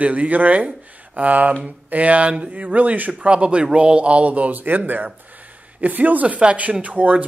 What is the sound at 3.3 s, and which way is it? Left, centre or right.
Speech, right.